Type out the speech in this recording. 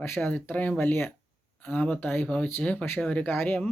പക്ഷേ അത് ഇത്രയും വലിയ ആപത്തായി ഭവിച്ച്. പക്ഷേ ഒരു കാര്യം.